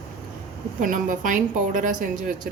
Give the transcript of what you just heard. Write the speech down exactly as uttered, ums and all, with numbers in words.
இப்போ நம்ம ஃபைன் பவுடராக செஞ்சு வச்சு.